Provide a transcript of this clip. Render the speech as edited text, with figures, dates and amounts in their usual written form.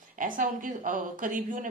ऐसा उनके करीबियों ने।